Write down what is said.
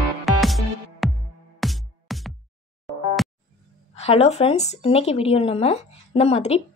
hello friends, இன்றைக்கி வீடியோவில் நம்ம இந்த மாதிரி